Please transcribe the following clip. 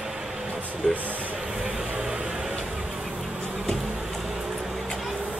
ナスです。